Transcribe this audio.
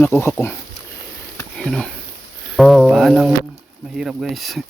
Nakuha ko. You know. Paanang mahirap, guys.